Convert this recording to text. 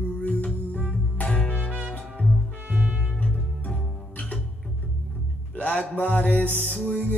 Black bodies swinging.